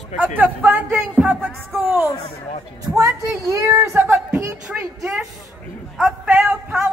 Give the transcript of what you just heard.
Of defunding public schools, 20 years of a petri dish of failed policy.